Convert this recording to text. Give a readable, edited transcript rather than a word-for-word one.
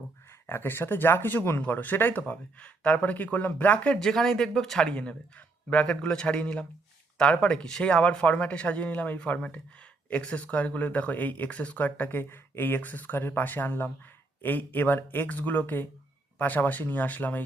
একের সাথে যা কিছু গুণ করো সেটাই তো পাবে। তারপরে কি করলাম? ব্র্যাকেট যেখানেই দেখবে ছাড়িয়ে নেবে, ব্র্যাকেটগুলো ছাড়িয়ে নিলাম। তারপরে কি, সেই আবার ফরম্যাটে সাজিয়ে নিলাম। এই ফরম্যাটে এক্স স্কোয়ারগুলো দেখো, এই এক্স স্কোয়ারটাকে এই এক্স স্কোয়ারের পাশে আনলাম, এই এবার এক্সগুলোকে পাশাপাশি নিয়ে আসলাম। এই।